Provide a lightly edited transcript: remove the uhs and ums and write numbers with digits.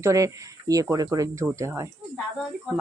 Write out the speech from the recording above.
ভিতরে ইয়ে করে করে ধুতে হয়।